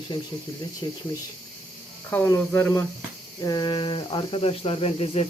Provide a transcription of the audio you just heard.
Şekilde çekmiş. Kavanozlarımı arkadaşlar ben.